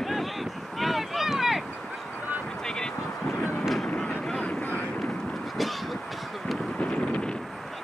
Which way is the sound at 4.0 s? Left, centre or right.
Centre.